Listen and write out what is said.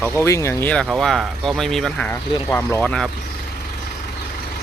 เขาก็วิ่งอย่างนี้แหละครับว่าก็ไม่มีปัญหาเรื่องความร้อนนะครับ